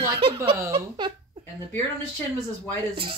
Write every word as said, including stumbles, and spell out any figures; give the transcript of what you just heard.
Like a bow. And the beard on his chin was as white as his